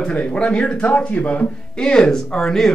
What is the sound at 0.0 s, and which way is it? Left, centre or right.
Speech, left.